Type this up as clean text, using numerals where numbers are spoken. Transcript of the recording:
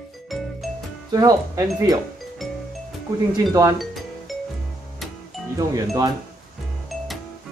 最后 end feel，固定近端，移动远端。